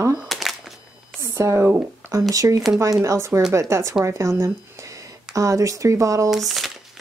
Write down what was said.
So I'm sure you can find them elsewhere, but that's where I found them. There's 3 bottles.